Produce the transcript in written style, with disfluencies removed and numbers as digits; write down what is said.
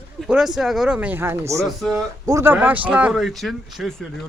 Burası Agora Meyhanesi. Burası Burada ben Agora için şey söylüyorum.